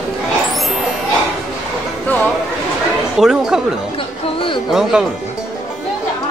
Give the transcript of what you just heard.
どう？俺もかぶるの？かぶる。俺もかぶるの？